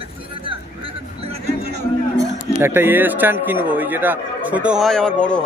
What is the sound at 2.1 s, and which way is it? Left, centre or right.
A man's voice, centre.